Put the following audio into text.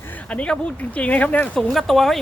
อันนี้ก็พูดจริงๆนะครับเนี่ยสูงกับตัวเขาอีก